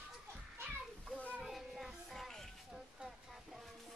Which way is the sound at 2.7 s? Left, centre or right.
Centre.